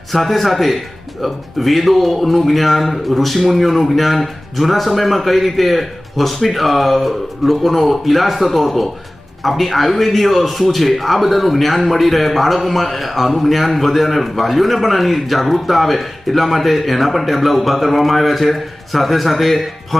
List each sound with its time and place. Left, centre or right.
0.1 s a man's voice: centre